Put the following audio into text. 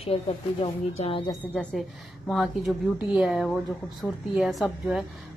Share करती जाऊंगी, जहाँ जैसे जैसे वहाँ की जो ब्यूटी है, वो जो खूबसूरती है, सब जो है।